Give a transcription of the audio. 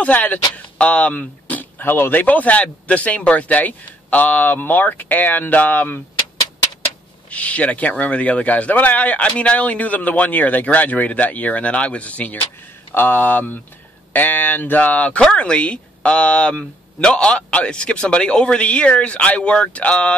Had, hello, they both had the same birthday. Mark and, shit, I can't remember the other guys. But I mean, I only knew them the one year. They graduated that year, and then I was a senior. And currently, no, I skipped somebody. Over the years, I worked